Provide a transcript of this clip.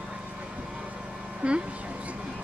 Hmm?